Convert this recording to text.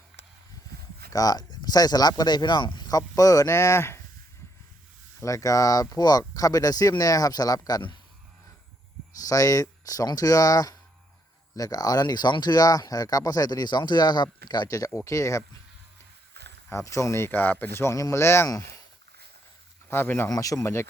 ก็ใส่สลับก็ได้พี่น้องคอปเปอร์แน่ แล้วก็พวกคาร์เบนดาซิมแน่ครับสลับกัน ใส่สองเทือ แล้วก็เอานั้นอีกสองเทือแล้วก็กลับมาใส่ตัวนี้สองเทือครับก็จะโอเคครับ ครับช่วงนี้ก็เป็นช่วงยามมื้อแลง พาพี่น้องมาชมบรรยากาศ